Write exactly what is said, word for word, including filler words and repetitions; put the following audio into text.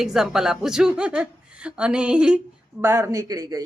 Example આપું છું. અને એ બહાર નીકળી ગઈ.